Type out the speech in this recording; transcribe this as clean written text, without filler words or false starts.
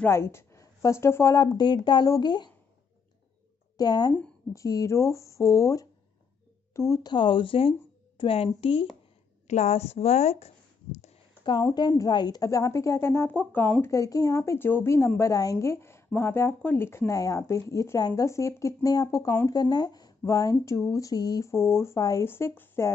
Write. First of all आप date डालोगे 10/04/2020, class work, count and write. अब यहाँ पे क्या करना है आपको, काउंट करके यहाँ पे जो भी नंबर आएंगे वहाँ पे आपको लिखना है। यहाँ पे ये ट्रायंगल शेप कितने आपको काउंट करना है, 1 2 3 4 5 6 7।